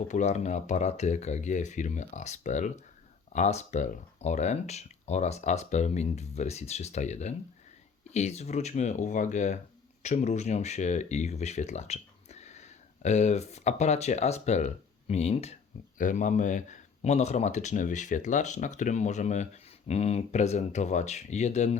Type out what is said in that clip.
Popularne aparaty EKG firmy Aspel, Aspel Orange oraz Aspel Mint w wersji 301 i zwróćmy uwagę, czym różnią się ich wyświetlacze. W aparacie Aspel Mint mamy monochromatyczny wyświetlacz, na którym możemy prezentować jeden